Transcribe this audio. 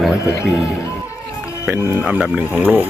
100 กว่าปี เป็นอันดับหนึ่งของโลก